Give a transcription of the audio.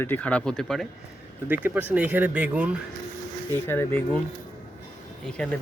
খারাপ হতে পারে। তো দেখতে পাচ্ছেন এখানে বেগুন, এখানে বেগুন, এখানে।